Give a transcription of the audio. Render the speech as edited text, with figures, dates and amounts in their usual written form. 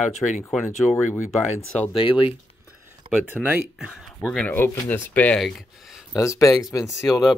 Trading Coin and Jewelry. We buy and sell daily. But tonight, we're going to open this bag. Now, this bag's been sealed up.